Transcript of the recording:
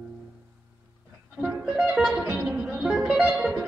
(no speech)